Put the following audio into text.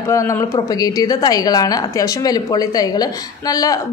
അപ്പോൾ നമ്മൾ പ്രൊപ്പഗേറ്റ് ചെയ്ത തൈകളാണ്. അത്യാവശ്യം വലുപ്പമുള്ള തൈകൾ, നല്ല.